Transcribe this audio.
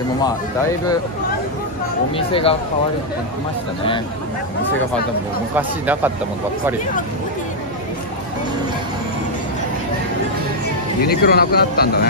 でもまあだいぶお店が変わりましたね。お店が変わったもの、昔なかったものばっかり。ユニクロなくなったんだね。